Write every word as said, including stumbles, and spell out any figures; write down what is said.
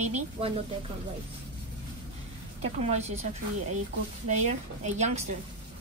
Maybe. Why not Declan Rice? Declan Rice is actually a good player, a youngster.